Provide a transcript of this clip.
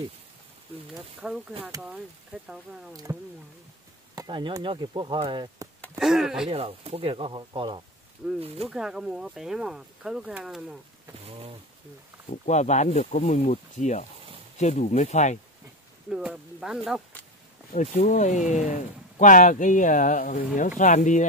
Ừ, khơi lúc ra coi, khơi tàu ra mà muốn. Ta nhớ nhớ cái bố khỏi khỏi là bố kia có có rồi. Ừ, lúc ra có mua bé mà, khơi lúc ra mà. Hôm qua bán được có 11 triệu, chưa đủ mấy phay. Được bán đâu? Chú ơi, qua cái héo xoan đi.